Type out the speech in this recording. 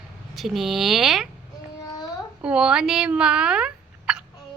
ಚಿನ್ನಿ, ಓನೇಮ್ಮ.